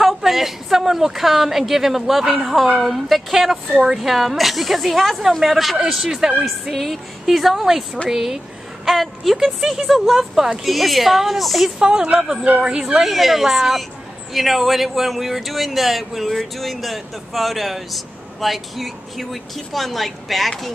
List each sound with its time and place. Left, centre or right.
0.0 s speech: centre
11.8 s speech: centre